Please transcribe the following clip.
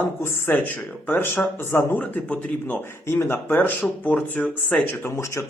Банку з сечею. Перша занурити потрібно іменно першу порцію сечі, тому що